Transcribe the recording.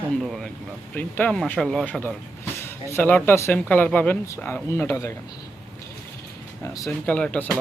সুন্দর এগুলো প্রিন্টটা মাশাআল্লাহ অসাধারণ। সালোয়ারটা সেম কালার পাবেন, আর উন্নাটা দেখেন, হ্যাঁ, সেম কালার একটা সালোয়ার।